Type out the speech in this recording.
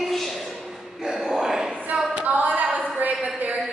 Good boy. So all of that was great, but there.